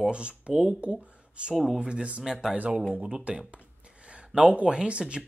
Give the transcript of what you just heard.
Compostos pouco solúveis desses metais ao longo do tempo. Na ocorrência de